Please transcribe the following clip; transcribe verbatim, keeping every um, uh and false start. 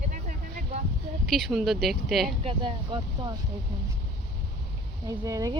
কি সুন্দর দেখতে। গর্ত আছে এখানে, এই যে দেখি।